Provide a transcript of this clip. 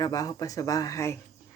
Trabaho pa sa bahay.